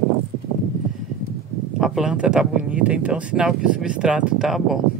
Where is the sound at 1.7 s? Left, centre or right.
Centre.